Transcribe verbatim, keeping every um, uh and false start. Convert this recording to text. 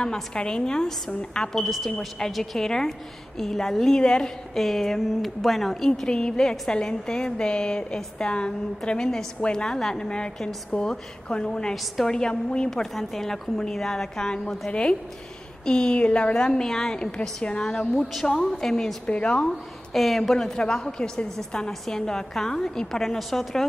Mascareñas, un Apple Distinguished Educator y la líder, eh, bueno, increíble, excelente de esta um, tremenda escuela, Latin American School, con una historia muy importante en la comunidad acá en Monterrey. Y la verdad me ha impresionado mucho, eh, me inspiró, eh, bueno, el trabajo que ustedes están haciendo acá y para nosotros.